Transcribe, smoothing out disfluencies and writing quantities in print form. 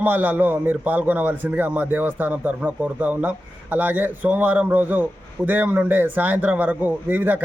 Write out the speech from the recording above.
హోమాలలో మీరు పాల్గొనవలసిందిగా మా దేవస్థానం తరఫున కోరుతూ ఉన్నాం. అలాగే సోమవారం రోజు ఉదయం నుండే సాయంత్రం వరకు వివిధ.